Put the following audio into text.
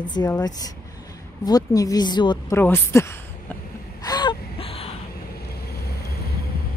Делать. Вот не везет просто.